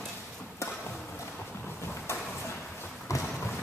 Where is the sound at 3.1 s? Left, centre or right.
Left.